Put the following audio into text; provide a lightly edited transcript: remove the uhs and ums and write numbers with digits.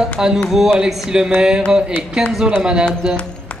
À nouveau Alexis Lemaire et Kenzo Lamanade.